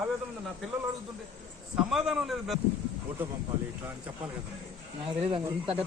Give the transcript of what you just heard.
ఆవేదన ఉంది. నా పిల్లలు అడుగుతుంటే సమాధానం లేదు. ఫోటో పంపాలి ఇట్లా అని చెప్పాలి కదండి. నాకు తెలియదు ఎంత.